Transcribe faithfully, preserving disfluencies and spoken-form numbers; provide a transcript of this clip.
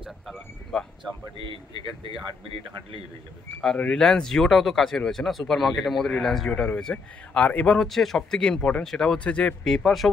চারতলা। বাহ। চাম্পাহাটি এখান থেকে আট মিনিট হাঁটলেই হয়ে যাবে। আর রিলায়েন্স জিওটাও তো কাছে রয়েছে না, সুপার মার্কেটের মধ্যে রিলায়েন্স জিওটা রয়েছে। আর এবার হচ্ছে সব থেকে ইম্পর্টেন্ট, সেটা হচ্ছে যে পেপার সব।